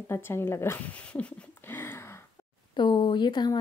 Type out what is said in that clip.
इतना अच्छा नहीं लग रहा। तो ये था हमारा।